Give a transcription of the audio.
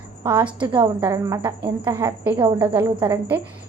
ఫాస్ట్గా ఉంటారనమాట. ఎంత హ్యాపీగా ఉండగలుగుతారంటే.